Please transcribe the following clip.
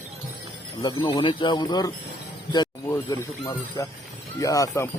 लग्न होण्याच्या अगोदर त्यामुळे गणेश महाराजांच्या या.